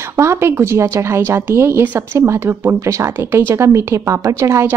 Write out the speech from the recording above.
वहाँ पे गुजिया चढ़ाई जाती है। ये सबसे महत्वपूर्ण प्रसाद है। कई जगह मीठे पापड़ चढ़ाए जाते।